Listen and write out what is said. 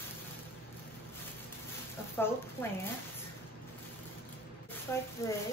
A faux plant. Looks like this.